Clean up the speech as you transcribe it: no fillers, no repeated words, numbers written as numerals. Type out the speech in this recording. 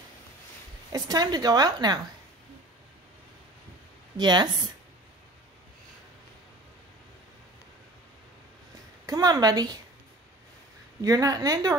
It's time to go out now. Yes. Come on, buddy. You're not an indoor.